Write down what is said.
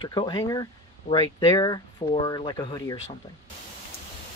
Coat hanger right there for like a hoodie or something.